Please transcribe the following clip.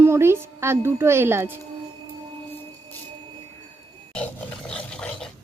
মরিচ আর দুটো এলাচ।